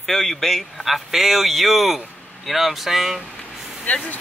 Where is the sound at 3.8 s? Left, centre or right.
Left.